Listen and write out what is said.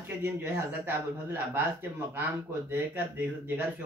के दिन जो है हज़रत अबुल फज़ल अब्बास के मकाम को देकर दिगर।